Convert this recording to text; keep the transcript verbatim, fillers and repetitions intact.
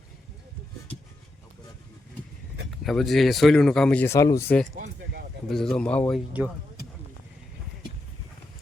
આ બધું સોયલુંનું કામ જે ચાલુ જ છે. બધું તો માવો આવી ગયો.